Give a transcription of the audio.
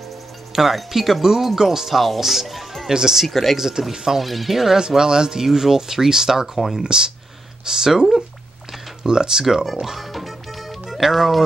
Alright, Pikaboo Ghost House. There's a secret exit to be found in here, as well as the usual 3 star coins. So, let's go. Arrows.